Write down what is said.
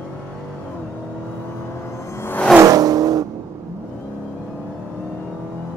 (no speech)